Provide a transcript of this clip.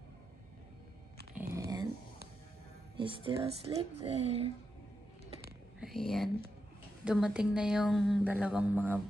And he's still asleep there. Ayan. Dumating na yung dalawang mga